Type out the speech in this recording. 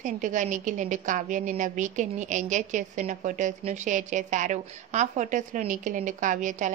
రీసెంట్గా నిఖిల్ అండ్ కావ్య నిన్న వీకెండ్ని ఎంజాయ్ చేస్తున్న ఫొటోస్ను షేర్ చేశారు. ఆ ఫొటోస్లో నిఖిల్ అండ్ కావ్య చాలా